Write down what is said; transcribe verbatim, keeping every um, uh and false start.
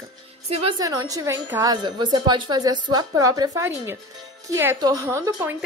Se você não tiver em casa, você pode fazer a sua própria farinha, que é torrando o pão integral.